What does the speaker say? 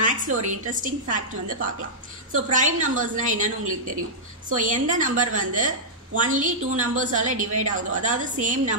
மேக்ஸில் ஒரு interesting fact வந்து பார்க்கலாம். ஸோ ப்ரைம் நம்பர்ஸ்னால் என்னன்னு உங்களுக்கு தெரியும். ஸோ எந்த நம்பர் வந்து ஒன்லி டூ நம்பர்ஸால் டிவைட் ஆகுதோ, அதாவது சேம்.